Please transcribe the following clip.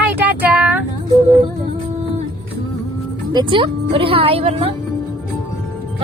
Hi Tata. വെച്ചു ഒരു hi പറഞ്ഞ.